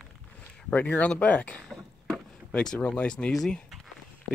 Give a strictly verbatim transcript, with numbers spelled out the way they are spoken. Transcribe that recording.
Right here on the back. Makes it real nice and easy.